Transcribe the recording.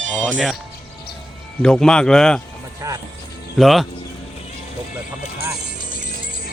อ๋อเนี่ย ดกมากเลย ธรรมชาติ เหรอ ดกแบบธรรมชาติ